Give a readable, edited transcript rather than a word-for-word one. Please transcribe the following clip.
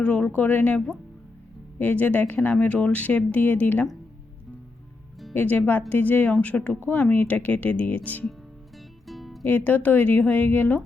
Role করে নেব। এই যে দেখেন, আমি রোল শেপ দিয়ে দিলাম। এই যে বাড়তি যে অংশটুকু আমি এটা কেটে দিয়েছি। এই তো তৈরি হয়ে গেল।